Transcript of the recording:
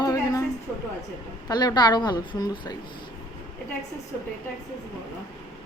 হবে কিনা? ছোট আছে এটা। তাহলে ওটা আরো ভালো, সুন্দর সাইজ। এটা এক্সেস ছোট, এটা এক্সেস বড়।